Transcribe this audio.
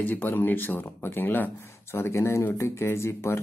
KG per minutes வரும், ஓகேங்களா? So அதுக்கு என்ன unit? KG per.